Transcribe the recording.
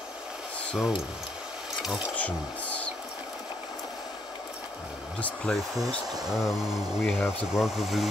So, options. Display first. We have the ground revolution.